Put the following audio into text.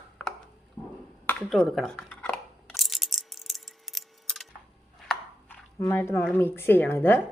ഇട്ട് കൊടുക്കണം. നന്നായിട്ട് നമ്മൾ മിക്സ് ചെയ്യണം ഇത്.